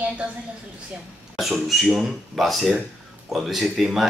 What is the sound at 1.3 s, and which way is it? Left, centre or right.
Speech, centre.